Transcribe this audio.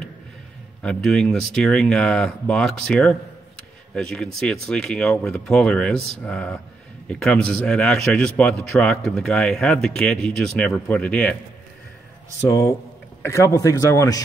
I'm doing the steering box here. As you can see, it's leaking out where the puller is. It comes as, and actually I just bought the truck and the guy had the kit, he just never put it in. So a couple things I want to show.